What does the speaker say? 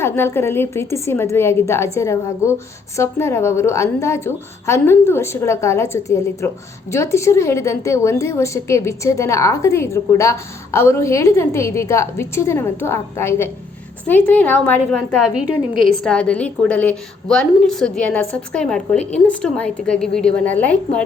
14ರಲ್ಲಿ ಪ್ರೀತಿಸಿ ಮದುವೆಯಾಗಿದ್ದ ಅಜಯ್ ರಾವ್ ಹಾಗೂ ಸ್ವಪ್ನ ರಾವ್ ಅವರು ಅಂದಾಜು 11 ವರ್ಷಗಳ ಕಾಲ ಜೊತೆಯಲ್ಲಿದ್ದರು. ಜ್ಯೋತಿಷರು ಹೇಳಿದಂತೆ ಒಂದೇ ವರ್ಷಕ್ಕೆ ವಿಚ್ಛೇದನ ಆಗದೇ ಇದ್ರೂ ಕೂಡ ಅವರು ಹೇಳಿದಂತೆ ಇದೀಗ ವಿಚ್ಛೇದನವಂತೂ ಆಗ್ತಾ ಇದೆ. ಸ್ನೇಹಿತರೆ, ನಾವು ಮಾಡಿರುವಂತಹ ವಿಡಿಯೋ ನಿಮಗೆ ಇಷ್ಟ ಆದಲ್ಲಿ ಕೂಡಲೇ 1 ಮಿನಿಟ್ ಸುದ್ದಿಯನ್ನು ಸಬ್ಸ್ಕ್ರೈಬ್ ಮಾಡ್ಕೊಳ್ಳಿ. ಇನ್ನಷ್ಟು ಮಾಹಿತಿಗಾಗಿ ವಿಡಿಯೋವನ್ನು ಲೈಕ್ ಮಾಡಿ.